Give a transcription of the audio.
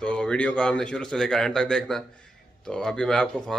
तो वीडियो को आपने शुरू से लेकर एंड तक देखना। तो अभी मैं आपको फार्म।